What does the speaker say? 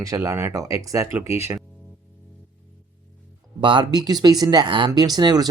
ജംഗ്ഷനിലാണ് കേട്ടോ exact location. Barbecue സ്പേസിന്റെ ആംബിയൻസിനെ കുറിച്ച്.